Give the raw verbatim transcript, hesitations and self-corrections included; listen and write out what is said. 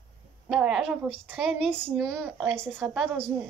Bah voilà, j'en profiterai, mais sinon, euh, ça sera pas dans une